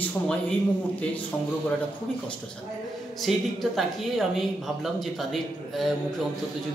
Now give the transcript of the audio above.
সময় এই মুহূর্তে সংগ্রহ করাটা খুবই কষ্টসাধ্য। সেই দিকটা তাকিয়ে আমি ভাবলাম যে তাদের মুখে অন্তত যদি